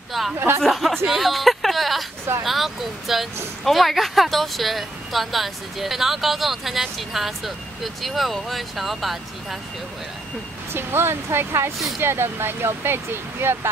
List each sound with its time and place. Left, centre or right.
0.2 s speech: centre
10.7 s speech: right